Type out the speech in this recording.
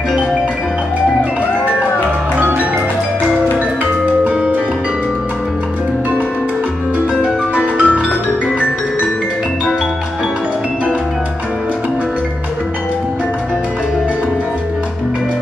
(no speech)